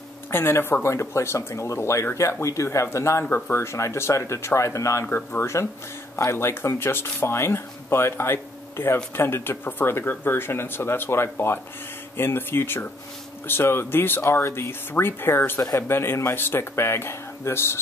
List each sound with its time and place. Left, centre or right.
0.3 s speech: left